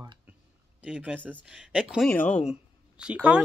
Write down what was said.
Dude, Princess. That queen old. She old.